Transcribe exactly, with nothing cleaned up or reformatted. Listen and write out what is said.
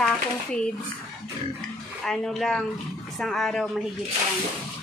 Sakong feeds, ano lang, isang araw mahigit lang.